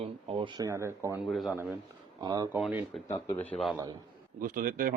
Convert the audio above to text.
অবশ্যই আঁরে কমেন্ট গরি জানাইবেন। অনরার comment in ফইত্তে আঁত্তু বেশি ভালা লাগে। গোস্ত যেত্তে।